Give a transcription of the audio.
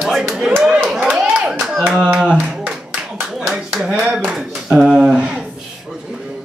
Thanks for having us.